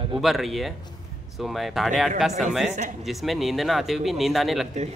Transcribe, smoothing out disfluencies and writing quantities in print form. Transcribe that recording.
उभर रही है। सो मैं 8:30 का समय जिसमें नींद ना आते हुए भी नींद आने लगती थी।